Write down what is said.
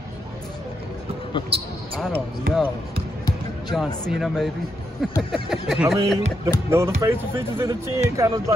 I don't know. John Cena, maybe. I mean, the facial features in the chin kind of like.